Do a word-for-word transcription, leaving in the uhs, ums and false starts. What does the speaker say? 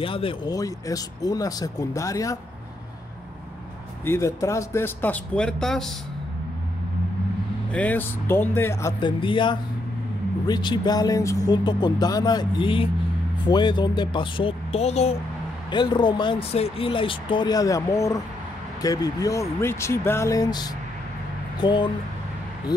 Día de hoy es una secundaria y detrás de estas puertas es donde atendía Ritchie Valens junto con Donna, y fue donde pasó todo el romance y la historia de amor que vivió Ritchie Valens con